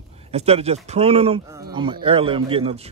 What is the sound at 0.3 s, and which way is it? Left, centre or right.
A man's voice, right.